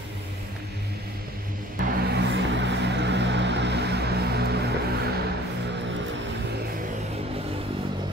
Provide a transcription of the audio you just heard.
(no speech)